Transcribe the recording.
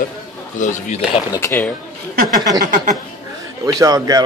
For those of you that happen to care. I wish y'all got.